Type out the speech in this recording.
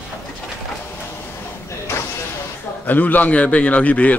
En hoe lang ben je nou hier beheerder?